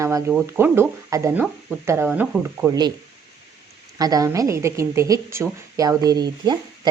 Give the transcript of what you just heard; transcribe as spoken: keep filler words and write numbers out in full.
ಓದ್ಕೊಂಡು ಅದನ್ನು ಉತ್ತರವನ್ನು ಹುಡ್ಕೊಳ್ಳಿ. ಅದಾದಮೇಲೆ ಇದಕ್ಕಿಂತ ಹೆಚ್ಚು ಯಾವುದೇ ರೀತಿಯ.